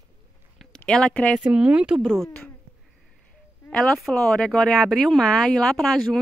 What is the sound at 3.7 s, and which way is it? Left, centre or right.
Speech, centre.